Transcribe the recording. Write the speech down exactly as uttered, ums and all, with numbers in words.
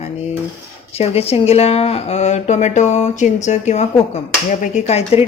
आणि शेवग्याच्या शेंगेला टोमॅटो, चिंच किंवा कोकम यापैकी काहीतरी.